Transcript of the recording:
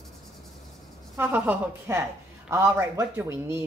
Okay. All right, what do we need?